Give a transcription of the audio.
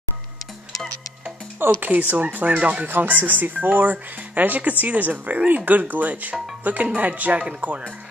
Okay, so I'm playing Donkey Kong 64, and as you can see, there's a very good glitch. Look at Mad Jack in the corner.